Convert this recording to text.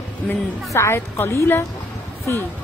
من ساعات قليلة في.